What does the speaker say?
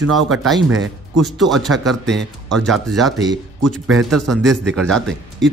चुनाव का टाइम है, कुछ तो अच्छा करते हैं और जाते जाते कुछ बेहतर संदेश देकर जाते हैं।